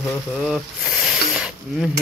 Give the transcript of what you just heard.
ହୋ।